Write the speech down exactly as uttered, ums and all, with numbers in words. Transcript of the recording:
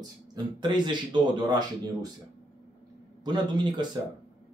În treizeci și două de orașe din Rusia. Până duminică seara.